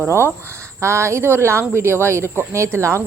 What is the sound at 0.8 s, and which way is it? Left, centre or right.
A woman's voice, right.